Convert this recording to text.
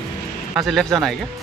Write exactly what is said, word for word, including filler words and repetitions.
यहाँ से लेफ्ट जाना है क्या?